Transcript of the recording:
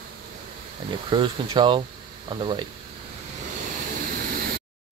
And your cruise control on the right.